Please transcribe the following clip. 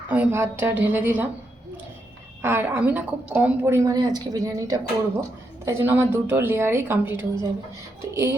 আমি ভাতটা ঢেলে দিলাম। আর আমি না খুব কম পরিমাণে আজকে বিরিয়ানিটা করব, তাই জন্য আমার দুটো লেয়ারেই কমপ্লিট হয়ে যাবে। তো এই।